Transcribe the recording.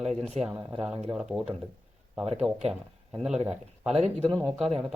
ഏജൻസിയാണ്, ഒരാളെങ്കിലും അവിടെ പോയിട്ടുണ്ട്, അപ്പോൾ അവരൊക്കെ ഓക്കെയാണ് എന്നുള്ളൊരു കാര്യം. പലരും ഇതൊന്നും നോക്കാതെയാണ്.